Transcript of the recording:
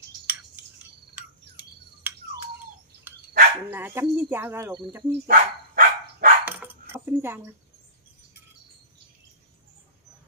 Mình chấm với chao ra luộc, mình chấm với chao. Ốc chấm chao nha.